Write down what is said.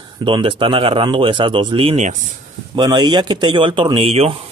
Donde están agarrando esas dos líneas. Bueno, ahí ya quité yo el tornillo.